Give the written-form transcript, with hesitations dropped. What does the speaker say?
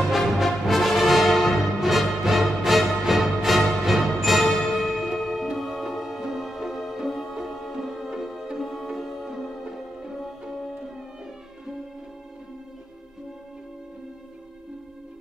(no speech)